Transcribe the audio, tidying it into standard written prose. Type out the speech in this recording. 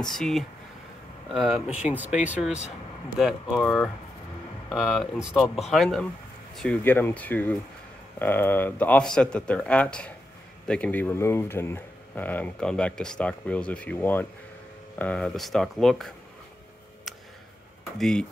See machine spacers that are installed behind them to get them to the offset that they're at. They can be removed and gone back to stock wheels if you want the stock look. The